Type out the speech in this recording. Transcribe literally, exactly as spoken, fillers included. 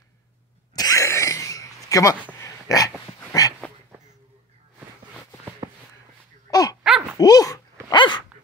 Come on. Yeah. Oh. Woo.